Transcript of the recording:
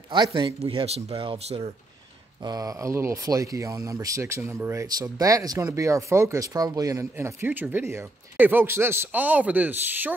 I think we have some valves that are a little flaky on number 6 and number 8. So that is going to be our focus probably in a future video. Hey folks, that's all for this short